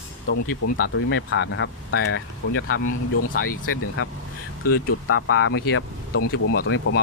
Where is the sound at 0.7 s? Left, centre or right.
Left.